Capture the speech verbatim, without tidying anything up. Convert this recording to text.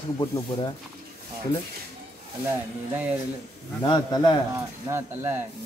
போட்டுன்னு போகிற சொல்லு. தல நீ தான் ஏறு. நான் தலை. நான் தலை.